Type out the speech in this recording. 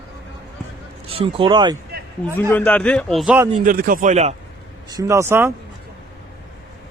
Şimdi Koray uzun gönderdi. Ozan indirdi kafayla. Şimdi Hasan.